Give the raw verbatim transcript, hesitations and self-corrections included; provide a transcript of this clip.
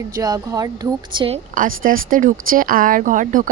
ঘর ঢুকছে, আস্তে আস্তে ঢুকছে। আর ঘর ঢোকা।